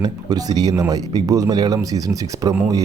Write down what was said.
ഒരു സ്ഥിരീകരണമായി. Bigg Boss Malayalam season 6 promo.